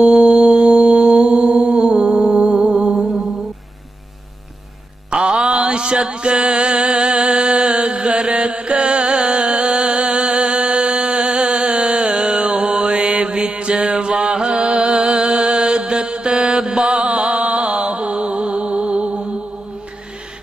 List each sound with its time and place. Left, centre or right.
0.2 s music: right
0.7 s mantra: right
2.7 s music: centre
3.1 s mantra: centre
5.1 s music: right
5.7 s a sound: right
6.5 s a sound: right
8.1 s chant: right
10.0 s music: right
10.8 s a sound: right
11.7 s music: right
12.5 s mantra: right
18.0 s music: right
19.0 s music: centre